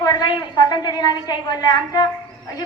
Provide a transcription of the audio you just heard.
वर्गही स्वातंत्र्य दिनाविषयी बोलला. आमचं.